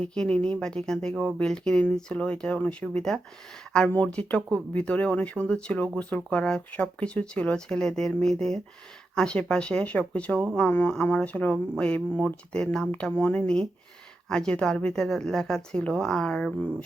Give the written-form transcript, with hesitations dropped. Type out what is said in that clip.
কিনিনি, বাট এখান থেকে ও বেল্ট কিনে নিচ্ছিল, এটা অনেক সুবিধা। আর মসজিদটা খুব ভিতরে অনেক সুন্দর ছিল, গোসল করা সব কিছু ছিল, ছেলেদের মেয়েদের আশেপাশে সব কিছু। আমার আসলে এই মসজিদের নামটা মনে নেই, আর যেহেতু আরবিতে লেখা ছিল। আর।